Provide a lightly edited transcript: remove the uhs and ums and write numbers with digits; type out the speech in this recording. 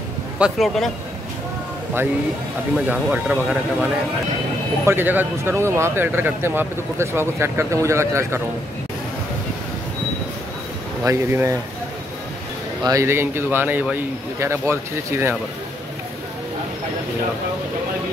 First floor पर ना भाई। अभी मैं जा रहा हूँ अल्टर वगैरह करवाने, ऊपर की जगह चूज़ करूँगा, वहाँ पे अल्टर करते हैं, वहाँ पे तो कुर्ते शलवार को सेट करते हैं, वो जगह तलाश कर रहा हूँ मैं भाई। अभी मैं भाई देखिए इनकी दुकान है ये भाई, ये कह रहे हैं बहुत अच्छी अच्छी चीज़ें हैं यहाँ पर।